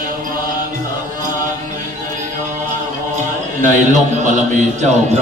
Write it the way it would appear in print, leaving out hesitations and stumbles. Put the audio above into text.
ในล่มบารมีเจ้าพระ